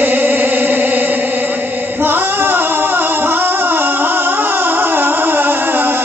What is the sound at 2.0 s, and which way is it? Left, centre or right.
Singing, right.